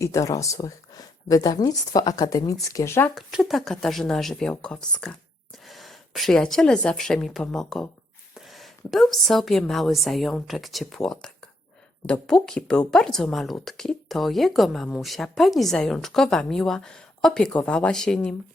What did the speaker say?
I dorosłych. Wydawnictwo Akademickie Żak, czyta Katarzyna Żywiałkowska. Przyjaciele zawsze mi pomogą. Był sobie mały zajączek Ciepłotek. Dopóki był bardzo malutki, to jego mamusia, pani Zajączkowa Miła, opiekowała się nim,